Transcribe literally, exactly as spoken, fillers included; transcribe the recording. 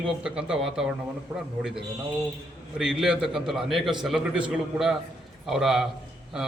ಹೋಗ್ತಕ್ಕಂಥ ವಾತಾವರಣವನ್ನು ಕೂಡ ನೋಡಿದ್ದೇವೆ ನಾವು. ಬರೀ ಇಲ್ಲೇ ಅಂತಕ್ಕಂಥಲ್ಲ, ಅನೇಕ ಸೆಲೆಬ್ರಿಟೀಸ್ಗಳು ಕೂಡ ಅವರ.